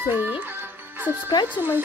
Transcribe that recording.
Subscribe to my